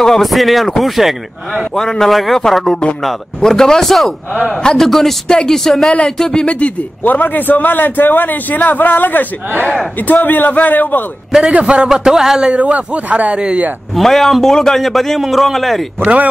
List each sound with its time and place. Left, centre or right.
0.0 s a man's voice: centre
1.8 s a man's voice: centre
6.5 s a man's voice: left
11.9 s a man's voice: centre
12.4 s speech: right
13.9 s a man's voice: centre
16.0 s speech: right